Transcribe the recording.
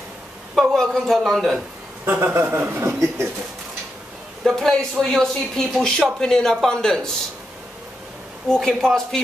But welcome to London. The place where you'll see people shopping in abundance, walking past people.